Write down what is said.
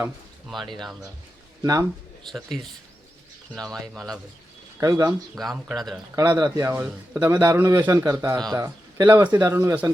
માડી રામ રામ. નામ? સતીશ નામાઈ માલાભાઈ. કયું ગામ? ગામ કડાદરા. કડાદરાથી આવો છો. તો તમે દારૂનું વ્યસન કરતા હતા. કેટલા વર્ષથી દારૂનું વ્યસન?